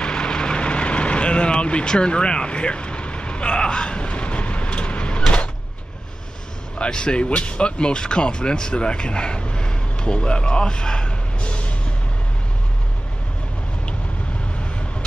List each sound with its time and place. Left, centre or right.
0.0 s vehicle: left
6.8 s speech: left